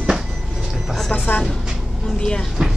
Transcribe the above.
A pasar un día.